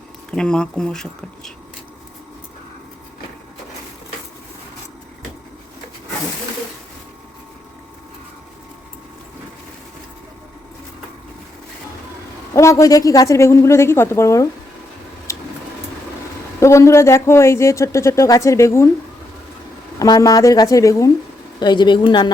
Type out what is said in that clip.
এখানে মা কুমড়ো শাক কাটছে। ও মা কই দেখি গাছের বেগুনগুলো, দেখি কত বড় বড়। তো বন্ধুরা দেখো, এই যে ছোট্ট ছোট্ট গাছের বেগুন, আমার মাদের গাছের বেগুন। তো এই যে বেগুন রান্না।